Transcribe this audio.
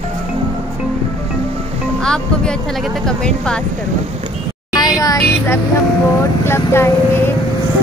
आपको भी अच्छा लगे तो कमेंट पास करो। हाय गाइस, अभी हम बोट क्लब जाएंगे।